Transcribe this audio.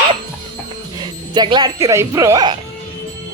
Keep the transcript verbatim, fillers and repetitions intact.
ಜಗಳ ಆಡ್ತೀರಾ ಇಬ್ರು?